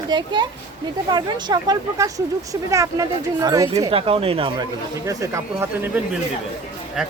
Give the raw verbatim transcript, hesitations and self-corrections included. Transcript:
দেখে নিতে পারবেন। সকল প্রকার সুযোগ সুবিধা আপনাদের জন্য রয়েছে। আর অগ্রিম টাকাও নেই না আমরা কিন্তু, ঠিক আছে? কাপড় হাতে নেবেন, বিল দিবেন। এক।